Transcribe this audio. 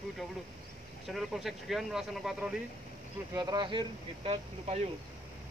2020. Personil Polsek Kesugihan melaksanakan patroli 12 terakhir kita Payung.